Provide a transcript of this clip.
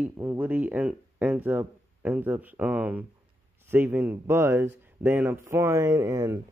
When Woody ends up saving Buzz, they end up flying, and.